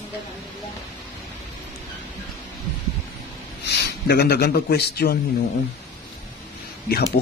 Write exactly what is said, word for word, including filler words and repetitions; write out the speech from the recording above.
Dagan-dagan pag question, Ginoo. Gihapo.